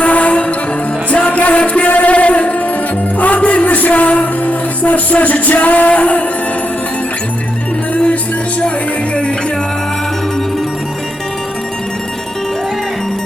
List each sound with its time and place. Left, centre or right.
0.0 s music: left